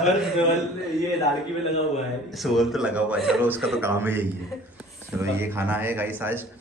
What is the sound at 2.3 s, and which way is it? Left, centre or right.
A woman's voice, centre.